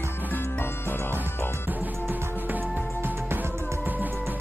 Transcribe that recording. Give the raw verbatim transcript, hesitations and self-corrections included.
Bum ba-dum bum.